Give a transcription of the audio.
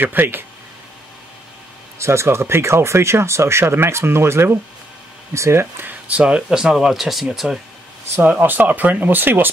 Peak. So it's got like a peak hold feature, so it'll show the maximum noise level. You see that? So that's another way of testing it too. So I'll start a print and we'll see what